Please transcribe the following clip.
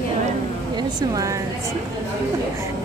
Yes, Mans.